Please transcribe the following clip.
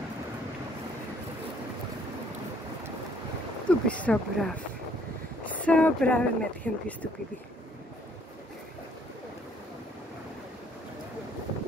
Du bist so brav. So brave Mädchen bist du, Bibi.